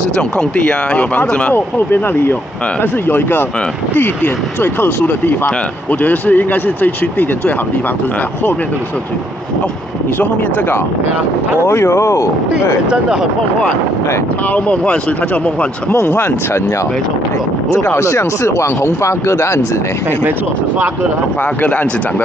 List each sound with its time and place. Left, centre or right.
0.4 s speech: centre
1.5 s speech: left
11.6 s speech: left
14.5 s speech: left
15.9 s speech: left
17.6 s speech: left